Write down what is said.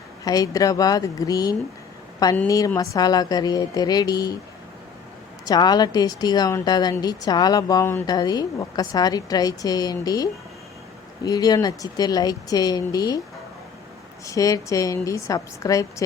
Hyderabad green paneer masala curry అయితే ready. చాలా టేస్టీగా ఉంటుందండి, చాలా బాగుంటుంది. ఒక్కసారి ట్రై చేయండి. వీడియో నచ్చితే లైక్ చేయండి, షేర్ చేయండి, సబ్స్క్రైబ్ చేయండి.